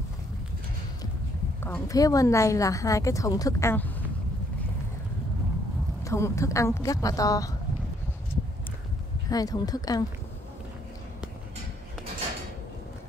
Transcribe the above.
Còn phía bên đây là hai cái thùng thức ăn. Thùng thức ăn rất là to. Hai thùng thức ăn.